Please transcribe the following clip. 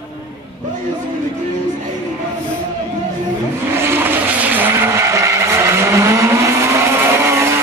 73 degrees, 80 miles an hour.